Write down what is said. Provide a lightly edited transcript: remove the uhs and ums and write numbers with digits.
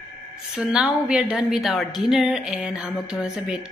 So now we are done with our dinner and हम लोग थोड़ा सा बैठ।